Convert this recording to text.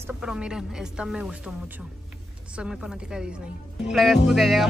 Pero miren, esta me gustó mucho. Soy muy fanática de Disney. Plebes, pues ya llegamos.